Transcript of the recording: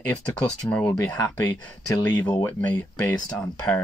If the customer will be happy to leave it with me based on